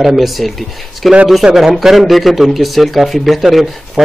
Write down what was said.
में सेल थी। इसके अलावा दोस्तों अगर हम करंट देखें तो इनकी सेल काफ़ी बेहतर है।